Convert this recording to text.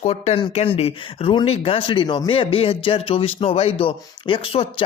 Cotton candy રૂની ગાંસડીનો મે 2024નો વાયદો 100.